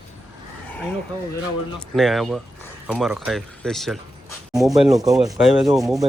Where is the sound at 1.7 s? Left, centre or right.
Centre.